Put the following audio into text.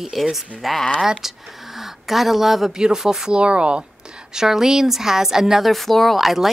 Is that? Gotta love a beautiful floral. Sharlene's has another floral. I like.